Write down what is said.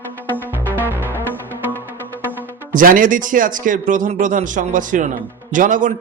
জানিয়ে দিচ্ছি আজকের প্রধান প্রধান সংবাদ শিরোনাম। জনগণ।